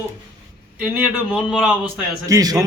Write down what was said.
এ নিয়ে একটু মন মরা অবস্থায় আছে। কি?